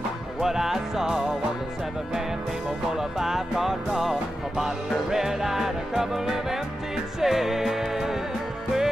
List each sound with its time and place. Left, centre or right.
0.4 s music: centre
3.0 s music: centre